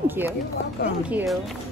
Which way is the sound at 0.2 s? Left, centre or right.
Centre.